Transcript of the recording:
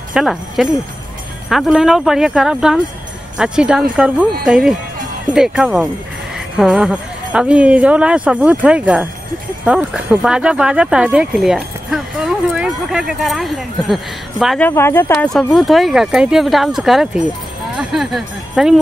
चला चलिए। हाँ दुल्हन और बढ़िया करब डांस, अच्छी डांस करबू कहीं देखब हम। हाँ अभी जो है सबूत होएगा और बाजा बाजता है देख लिया, बाजा बाजता है सबूत होएगा, कहते अब डांस करत ही। तनी।